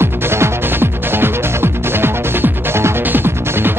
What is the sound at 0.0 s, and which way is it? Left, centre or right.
Music, right.